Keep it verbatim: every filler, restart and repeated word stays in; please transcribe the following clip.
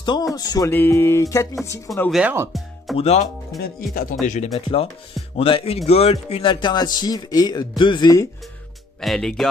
Sur les quatre mille tins qu'on a ouverts, on a combien de hits? Attendez, je vais les mettre là. On a une gold, une alternative et deux V. Eh les gars.